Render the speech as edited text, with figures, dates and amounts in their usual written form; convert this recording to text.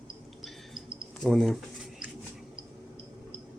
Вони.